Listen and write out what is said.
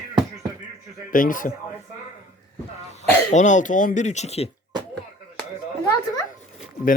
Bengisi. 16 11 3 2. 16 mı? Benim.